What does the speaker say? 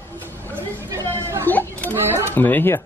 Hier? Nee, hier.